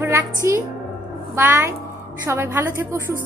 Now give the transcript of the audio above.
রাখছি, বাই। সবাই ভালো থেকো, সুস্থ।